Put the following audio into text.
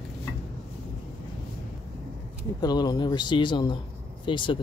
Put a little Never-Seez on the face of the